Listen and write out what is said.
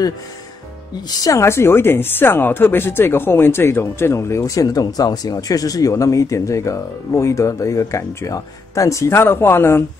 像还是有一点像啊，特别是这个后面这种流线的这种造型啊，确实是有那么一点这个洛伊德的一个感觉啊。但其他的话呢，